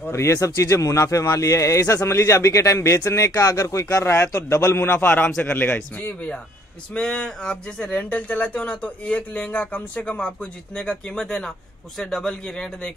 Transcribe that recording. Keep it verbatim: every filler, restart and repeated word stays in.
और ये सब चीजें मुनाफे वाली है। ऐसा समझ लीजिए अभी के टाइम बेचने का अगर कोई कर रहा है तो डबल मुनाफा आराम से कर लेगा इसमें। जी भैया, इसमें आप जैसे रेंटल चलाते हो ना तो एक लहंगा कम से कम आपको जितने का कीमत है ना उससे डबल की रेंट दे।